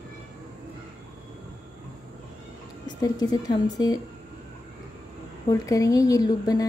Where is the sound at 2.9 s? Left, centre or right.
Centre.